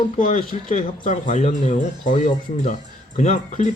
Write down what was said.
트럼프와의 실제 협상 관련 내용은 거의 없습니다. 그냥 클립.